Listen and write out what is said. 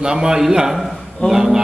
Lama hilang.